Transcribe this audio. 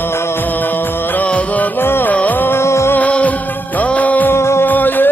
ఆరాధన నా.